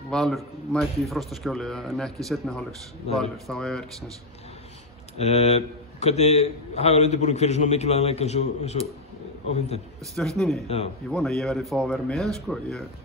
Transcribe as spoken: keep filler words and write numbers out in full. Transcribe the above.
Valur mæti í Frostaskjólið en ekki seinni hálfleiks Valur, þá eiga þeir ekki séns. Eh, hvernig hagar undirbúning fyrir svona mikilvægan leik eins og, eins og á fimmtudaginn? Stjörnunni? Já. Ég vona að ég verði fá að vera með, sko. Ég